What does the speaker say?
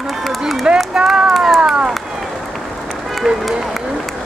Nuestro team, ¡venga! ¡Qué bien, eh!